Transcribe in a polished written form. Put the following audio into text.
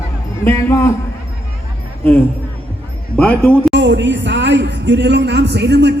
แมนว่า เออ มาดูที่ดีไซน์อยู่ในร่องน้ำสีน้ำเงิน